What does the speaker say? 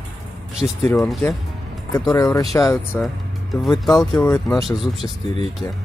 Шестеренки, которые вращаются, выталкивают наши зубчатые рейки.